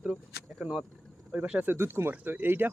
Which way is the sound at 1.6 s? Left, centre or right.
Right.